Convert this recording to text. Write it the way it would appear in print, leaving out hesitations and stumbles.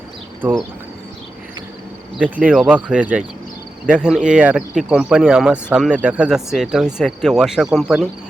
তো দেখলেই অবাক হয়ে যাই। দেখেন এই আরেকটি কোম্পানি আমার সামনে দেখা যাচ্ছে, এটা হচ্ছে একটি ওয়াসা কোম্পানি।